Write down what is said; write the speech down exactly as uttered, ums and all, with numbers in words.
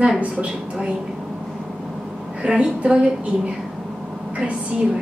Нами служить твоими, хранить твое имя, красивое.